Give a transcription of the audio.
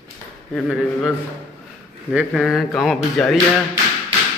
ये मेरे व्यूअर्स देख रहे हैं, काम अभी जारी है।